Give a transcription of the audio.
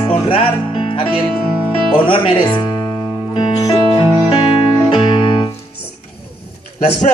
Honrar a quien honor merece. Las pruebas.